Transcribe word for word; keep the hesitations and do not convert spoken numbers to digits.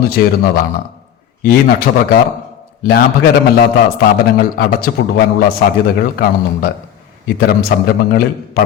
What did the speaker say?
ചേരുന്നതാണ്. ഈ നക്ഷത്രക്കാർ ലാഭകരമല്ലാത്ത സ്ഥാപനങ്ങൾ അടച്ചുപൂട്ടുവാനുള്ള സാധ്യതകൾ കാണുന്നുണ്ട്. ഇത്തരം സംരംഭങ്ങളിൽ.